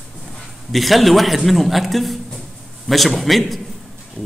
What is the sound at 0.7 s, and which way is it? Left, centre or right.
A man's voice, centre.